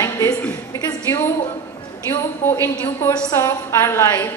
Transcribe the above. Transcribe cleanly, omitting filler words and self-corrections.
This because in due course of our life.